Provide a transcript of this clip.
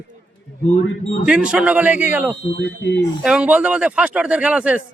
3-0 গোলে এগিয়ে গেল এবং বলতে বলতে ফার্স্ট অর্ধের খেলা শেষ।